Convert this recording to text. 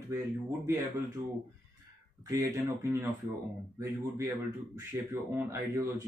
Where you would be able to create an opinion of your own, where you would be able to shape your own ideology.